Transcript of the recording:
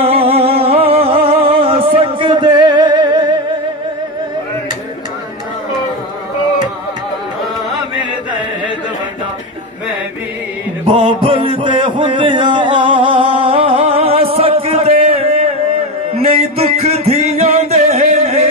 सकदे। बाबल दे हुंदियां आ सकदे नहीं दुख धियां दे।